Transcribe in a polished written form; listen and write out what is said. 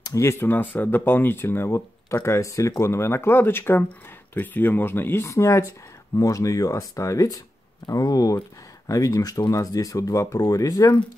Есть у нас дополнительная вот такая силиконовая накладочка. То есть ее можно и снять, можно ее оставить. Вот. А видим, что у нас здесь вот два прорези.